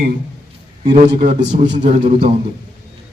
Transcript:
ఈరోజు ఇక్కడ డిస్ట్రిబ్యూషన్ చేయడం జరుగుతూ ఉంది.